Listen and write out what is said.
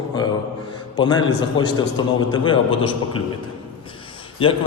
Панелі захочете встановити ви або дошпаклюєте. Як